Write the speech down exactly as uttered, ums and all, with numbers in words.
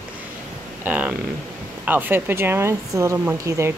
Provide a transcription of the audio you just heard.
um, outfit pajama. It's a little monkey there.